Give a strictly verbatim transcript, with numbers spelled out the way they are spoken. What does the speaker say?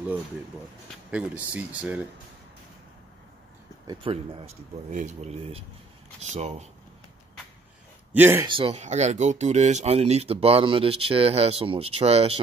A little bit, but here go the seats in it. They pretty nasty, but it is what it is. So yeah, so I gotta go through this. Underneath the bottom of this chair has so much trash.